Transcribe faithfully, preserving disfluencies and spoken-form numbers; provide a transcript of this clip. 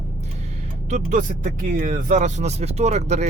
Тут досить таки, зараз у нас вівторок, до речі.